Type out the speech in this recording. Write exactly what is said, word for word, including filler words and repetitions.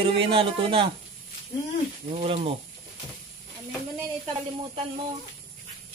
Rowena, luto na. Yung ulam mo. Ano mo na yun, italimutan mo.